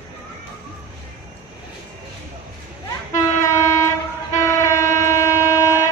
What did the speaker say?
(no speech)